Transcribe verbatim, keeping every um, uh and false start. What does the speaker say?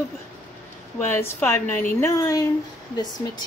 Was five ninety-nine. This material.